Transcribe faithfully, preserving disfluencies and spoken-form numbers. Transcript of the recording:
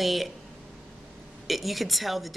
It, you could tell the